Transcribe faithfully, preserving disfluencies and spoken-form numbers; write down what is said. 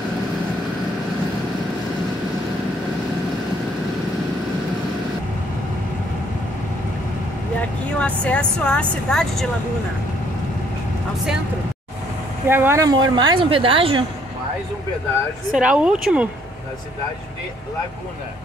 E aqui o acesso à cidade de Laguna, ao centro. E agora, amor, mais um pedágio? Mais um pedágio. Será o último? Na cidade de Laguna.